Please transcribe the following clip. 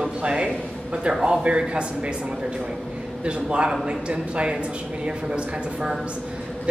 Play, but they're all very custom based on what they're doing. There's a lot of LinkedIn play and social media for those kinds of firms.